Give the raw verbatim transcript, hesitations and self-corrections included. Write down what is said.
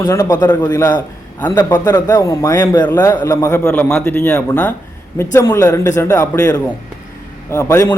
Send பத்திரம் இருக்குது பார்த்தீங்களா? அந்த பத்திரத்தை உங்கள் மகன் பேரில் இல்லை மக பேரில் மாற்றிட்டீங்க அப்படின்னா மிச்சமுள்ள ரெண்டு சென்ட் அப்படியே இருக்கும். பதிமூணு.